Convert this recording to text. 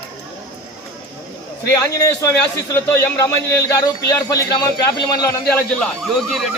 శ్రీ ఆంజనేయ స్వామి ఆశీస్సులతో ఎం రామాంజనేయులు గారు, పిఆర్పల్లి గ్రామం, ప్యాపిలి మండలం, నంద్యాల జిల్లా. యోగి రెడ్డి.